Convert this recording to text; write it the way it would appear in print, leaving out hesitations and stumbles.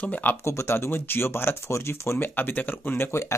तो मैं आपको बता दूंगा जियो भारत 4G phone में अभी तक उनने कोई।